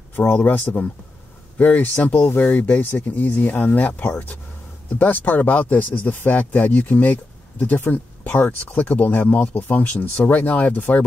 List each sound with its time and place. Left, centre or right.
0.4 s speech: left